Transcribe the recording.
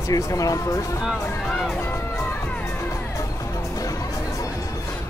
See who's coming on first? Oh no.